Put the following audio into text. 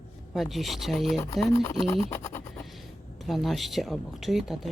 21 i 12 obok, czyli ta też.